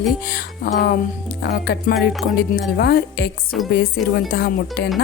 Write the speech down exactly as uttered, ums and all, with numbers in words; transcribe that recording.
Cut ಮಾಡಿ ಇಟ್ಕೊಂಡಿದ್ನಲ್ವ eggs, ಬೇಯಿಸಿರುವಂತಹ ಮೊಟ್ಟೆಯನ್ನು.